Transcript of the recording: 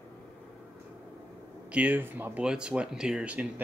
Give my blood, sweat, and tears into